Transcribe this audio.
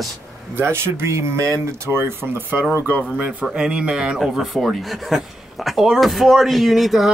That should be mandatory from the federal government for any man over 40. Over 40, you need to